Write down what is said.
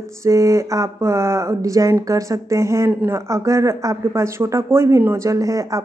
से आप डिज़ाइन कर सकते हैं। अगर आपके पास छोटा कोई भी नोजल है आप।